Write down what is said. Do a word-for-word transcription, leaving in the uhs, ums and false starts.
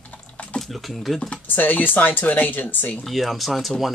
Looking good. So are you signed to an agency? Yeah, I'm signed to one.